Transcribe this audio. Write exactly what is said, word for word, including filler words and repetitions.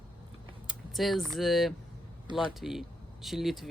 Це з Латвії чи Літви.